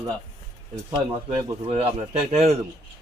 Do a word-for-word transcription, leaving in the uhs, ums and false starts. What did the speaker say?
আমরা এই ছয় মাস বা এক বছর পরে আমরা টাকা দেবো।